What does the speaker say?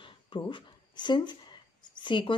Proof: since sequence